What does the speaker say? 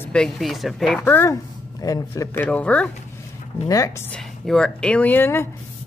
Big piece of paper and flip it over. Next, your alien.